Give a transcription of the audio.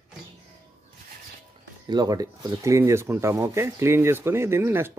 ఇలా ఒకటి కొంచెం క్లీన్ చేసుకుంటాము. ఓకే, క్లీన్ చేసుకొని దీన్ని నెక్స్ట్.